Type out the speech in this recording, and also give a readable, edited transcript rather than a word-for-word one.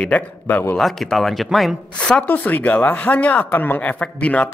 Deck, barulah kita lanjut main. Satu serigala hanya akan mengefek binatang.